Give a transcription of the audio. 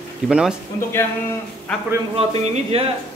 Gimana, Mas? Untuk yang akuarium floating ini dia